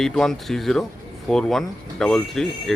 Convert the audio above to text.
81304133।